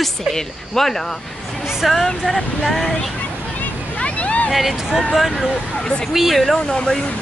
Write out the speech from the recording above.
Sel, voilà. Nous sommes à la plage. Et elle est trop bonne l'eau. Donc oui, là on est en maillot de